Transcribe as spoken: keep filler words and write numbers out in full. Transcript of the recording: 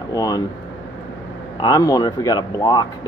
One. I'm wondering if we got a block.